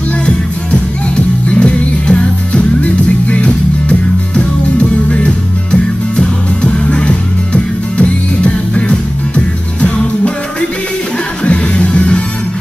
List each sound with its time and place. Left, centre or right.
1.5 s music: left
11.4 s music: left